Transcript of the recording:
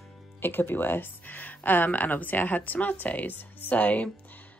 It could be worse. And obviously I had tomatoes. So